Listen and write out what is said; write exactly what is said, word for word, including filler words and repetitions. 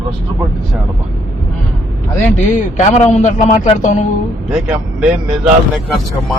భ్రష్టు పట్టించాడు బా. అదేంటి కెమెరా ముందు అట్లా మాట్లాడతావు నువ్వు? ఏ కెమ్- నేను నిజాలు నిక్కర్చుగా.